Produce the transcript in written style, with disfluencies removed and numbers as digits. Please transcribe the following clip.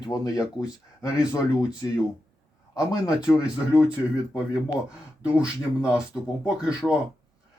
Вони якусь резолюцію. А ми на цю резолюцію відповімо дружнім наступом. Поки що.